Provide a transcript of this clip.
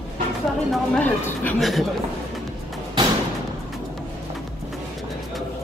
Soirée normale, mon pote.